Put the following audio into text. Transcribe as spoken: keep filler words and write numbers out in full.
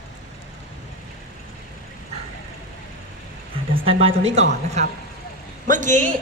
อ่ะเดี๋ยว standby ตรงนี้ก่อนนะครับ เมื่อกี้